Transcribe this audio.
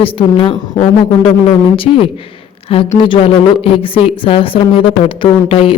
ఇస్తున్న హోమగుండంలో నుంచి అగ్నిజ్వాలలు ఎగిసి సహస్రం మీద పడుతూ ఉంటాయి.